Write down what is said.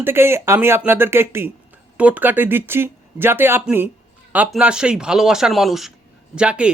থেকে আমি আপনাদেরকে একটি টোটকাটে দিচ্ছি, যাতে আপনি আপনার সেই ভালোবাসার মানুষ যাকে